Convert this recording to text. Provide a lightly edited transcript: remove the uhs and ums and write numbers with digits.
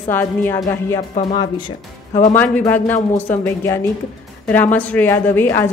વરસાદની આગાહી આપવામાં આવી છે. હવામાન વિભાગના મોસમ વૈજ્ઞાનિક રામાશ્રય યાદવે આજે